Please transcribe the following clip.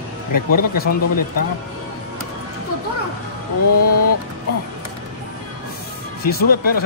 Recuerdo que son doble tap. Oh, oh. Sí sube, pero se